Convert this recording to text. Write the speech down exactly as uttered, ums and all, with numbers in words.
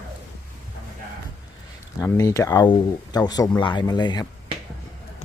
งานนี้จะเอาเจ้าส้มลายมาเลยครับ